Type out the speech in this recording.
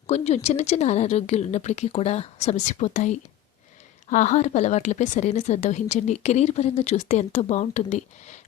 కొంచెం చిన్న చిన్న అనారోగ్యాలు ఉన్నప్పటికీ కూడా సమసిపోతాయి. ఆహారపు అలవాట్లపై సరైన శ్రద్ధ వహించండి. కెరీర్ పరంగా చూస్తే ఎంతో బాగుంటుంది.